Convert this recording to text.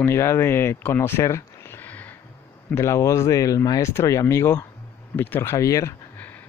Oportunidad de conocer de la voz del maestro y amigo Víctor Javier.